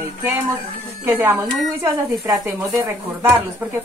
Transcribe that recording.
Mediquemos, que seamos muy juiciosas y tratemos de recordarlos, porque